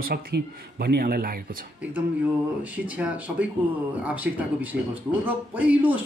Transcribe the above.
सक्थेँ भन्ने यहाँलाई लागेको छ? एकदम यो शिक्षा सबैको आवश्यकताको विषयवस्तु हो र पहिलो।